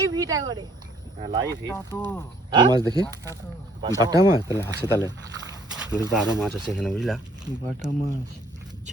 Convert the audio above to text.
কি মাছ দেখি? বাটা মাছ। তাহলে হাসে, তাহলে আরো মাছ আছে এখানে, বুঝলা? বাটা মাছ।